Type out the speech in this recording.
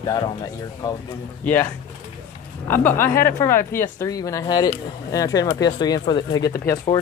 That on that year Call of Duty. Yeah. I had it for my PS3 when I had it, and I traded my PS3 in to get the PS4.